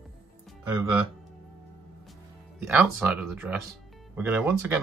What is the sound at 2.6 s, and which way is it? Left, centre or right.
Speech, centre.